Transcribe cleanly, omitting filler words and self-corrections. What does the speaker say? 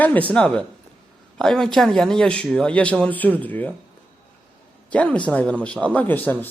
Gelmesin abi. Hayvan kendi kendine yaşıyor. Yaşamını sürdürüyor. Gelmesin hayvanın başına. Allah göstermesin.